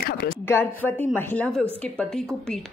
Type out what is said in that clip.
गर्भवती महिला व उसके पति को पीट।